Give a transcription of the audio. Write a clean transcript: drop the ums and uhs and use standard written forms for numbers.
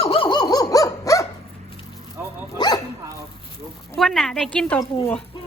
เอาขึ้นผ่าออก ควรน่ะได้กินตัวผู้